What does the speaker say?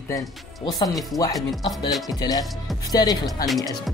جدا، وصنف واحد من أفضل القتالات في تاريخ الانمي أجمع.